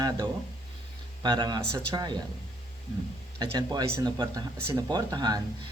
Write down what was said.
Para nga sa trial. At yan po ay sinuportahan.